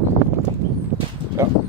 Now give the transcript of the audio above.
Ja.